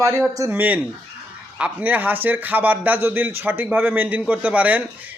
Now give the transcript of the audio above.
খাবারই হচ্ছে মেন। আপনি হাঁসের খাবারটা যদি সঠিকভাবে মেনটেন করতে পারেন।